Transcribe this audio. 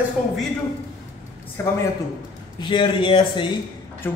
Esse foi o vídeo, escapamento GRS aí.